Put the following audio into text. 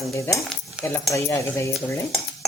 ಬಂದಿದೆ, ಎಲ್ಲ ಫ್ರೈ ಆಗಿದೆ ಈರುಳ್ಳಿ.